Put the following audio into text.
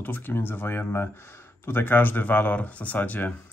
Złotówki międzywojenne. Tutaj każdy walor w zasadzie.